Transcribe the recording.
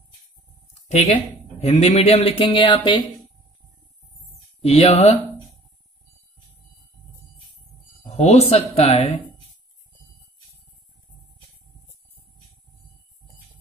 ठीक है, हिंदी मीडियम लिखेंगे यहां पे, यह हो सकता है।